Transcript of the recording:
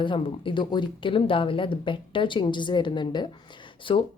സംഭവം. ഇത് ഒരിക്കലും ഇതാവില്ല, അത് ബെറ്റർ ചേഞ്ചസ് വരുന്നുണ്ട്. സോ.